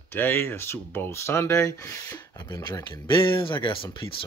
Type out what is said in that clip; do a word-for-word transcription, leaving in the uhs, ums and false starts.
Today is Super Bowl Sunday. I've been drinking beers. I got some pizza.